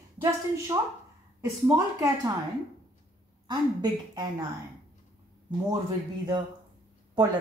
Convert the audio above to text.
Just in short, a small cation and big anion. More will be the polar.